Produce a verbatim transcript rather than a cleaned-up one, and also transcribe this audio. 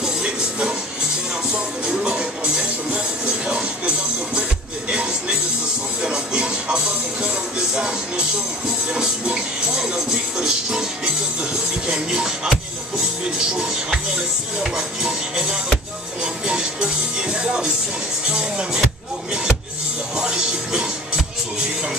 Niggas felt that I'm talking and fucking on detrimental to health. Cause I'm the realest, the illest niggas assume that I'm weak. I fucking cut them designs and show them that I'm sweet. And I speak for the street because the hood became mute. I'm in the booth spitting truth. I'm in the center like you. And I don't stop till I'm finished. Period after the sentence. And I'm happy with me. This is the hardest shit written. So here come.